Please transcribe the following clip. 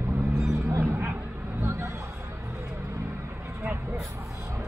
Oh, wow. Look at this.